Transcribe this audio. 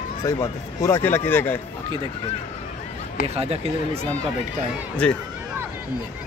सही बात है, पूरा खेल अकीदे का है। अकीदे का खेल है। ये ख्वाजा खिज़र अलैहिस्सलाम का बैठका है जी। समझे?